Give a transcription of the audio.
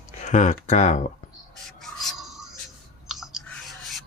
59